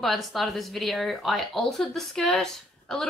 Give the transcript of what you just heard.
By the start of this video, I altered the skirt a little.